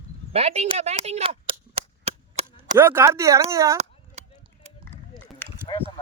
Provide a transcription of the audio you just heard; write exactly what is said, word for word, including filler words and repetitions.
பேட்டிங்டா பேட்டிங்டா. யோ Karthi, இறங்குயா.